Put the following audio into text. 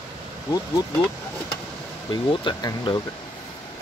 Good good good. Bị gút ăn được.